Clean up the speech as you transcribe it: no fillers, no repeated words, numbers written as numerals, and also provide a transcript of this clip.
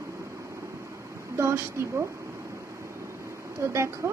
10 দিব। তো দেখো।